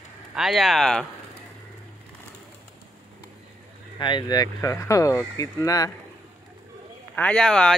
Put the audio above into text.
आ जाओ। हाय देखो कितना, आ जाओ।